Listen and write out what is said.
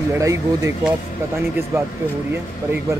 लड़ाई वो देखो आप, पता नहीं किस बात पे हो रही है, पर एक बार।